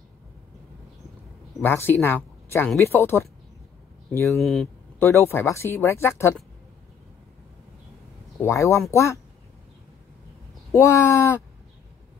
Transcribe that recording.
Bác sĩ nào chẳng biết phẫu thuật. Nhưng tôi đâu phải bác sĩ Black Jack thật. Oái oăm quá. Wow.